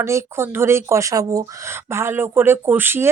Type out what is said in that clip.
অনেকক্ষণ ধরেই কষাবো, ভালো করে কষিয়ে।